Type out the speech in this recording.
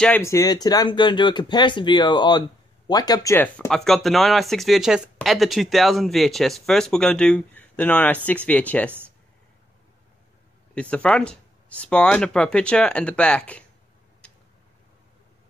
James here. Today I'm going to do a comparison video on Wake Up Jeff. I've got the 996 VHS and the 2000 VHS. First we're going to do the 996 VHS. It's the front, spine of our picture, and the back.